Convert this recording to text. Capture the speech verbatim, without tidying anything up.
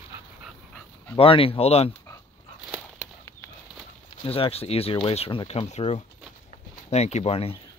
Barney, hold on. There's actually easier ways for him to come through. Thank you, Barney.